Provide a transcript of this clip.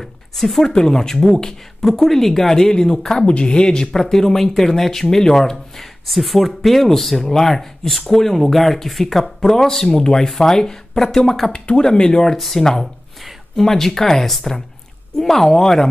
Se for pelo notebook, procure ligar ele no cabo de rede para ter uma internet melhor. Se for pelo celular, escolha um lugar que fica próximo do Wi-Fi para ter uma captura melhor de sinal. Uma dica extra. Uma hora